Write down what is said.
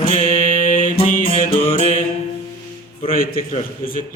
Re, mi, re, do, re. Burayı tekrar özetliyorum.